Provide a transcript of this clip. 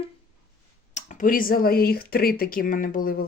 Порізала я їх три такі в мене були.